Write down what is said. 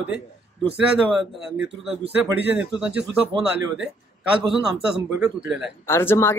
होते. दुसऱ्या फडीच्या नेतृत्वांचे सुद्धा फोन आले होते. कालपासून आमचा संपर्क तुटलेला आहे. अर्ज मागे.